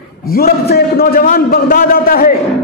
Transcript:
Europe से एक नौजवान बगदाद आता है।